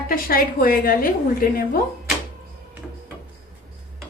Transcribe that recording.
একটা সাইড হয়ে গেলে উল্টে নেব।